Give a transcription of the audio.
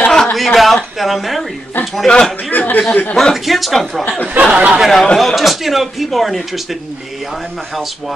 Leave out that I'm married to you for 25 years. Where do the kids come from? You know, well, just, you know, people aren't interested in me. I'm a housewife.